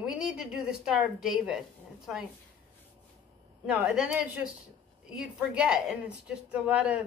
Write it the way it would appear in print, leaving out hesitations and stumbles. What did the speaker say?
We need to do the Star of David. It's like, no, and then it's just, you'd forget, and it's just a lot of.